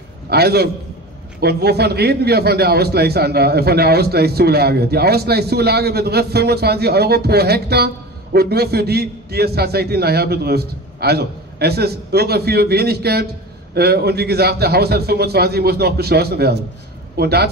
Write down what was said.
Also, und wovon reden wir von der Ausgleichszulage? Die Ausgleichszulage betrifft 25 Euro pro Hektar und nur für die, die es tatsächlich nachher betrifft. Also, es ist irre viel wenig Geld und wie gesagt, der Haushalt 25 muss noch beschlossen werden. Und dazu